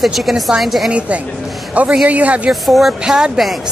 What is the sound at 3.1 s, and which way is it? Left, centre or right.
Speech, centre.